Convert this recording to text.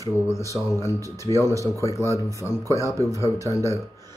With the song, and to be honest, I'm quite happy with how it turned out.